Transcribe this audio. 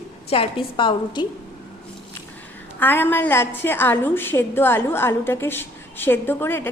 4 piece পাউরুটি। আর আমার লাগছে আলু, সেদ্ধ আলু। আলুটাকে সেদ্ধ করে এটা।